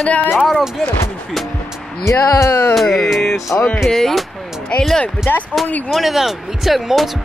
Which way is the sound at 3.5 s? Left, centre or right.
Left.